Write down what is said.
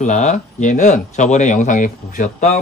얘는 저번에 영상에 보셨던